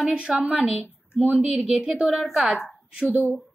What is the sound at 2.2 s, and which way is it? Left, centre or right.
Speech, centre.